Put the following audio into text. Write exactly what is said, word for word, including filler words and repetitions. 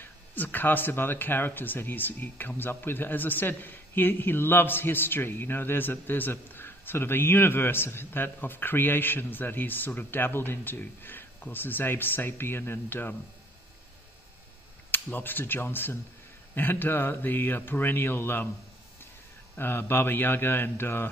There's a cast of other characters that he's, he comes up with. As I said, he, he loves history. You know, there's a there's a sort of a universe of that of creations that he's sort of dabbled into. Of course, there's Abe Sapien and um, Lobster Johnson and uh, the uh, perennial um, uh, Baba Yaga and uh,